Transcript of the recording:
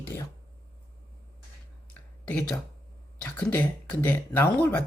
돼요. 되겠죠? 자, 근데 나온 걸 봤.